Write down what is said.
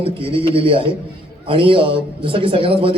केली गेलेली आहे आणि जसं की सगळ्यांनाच माहिती.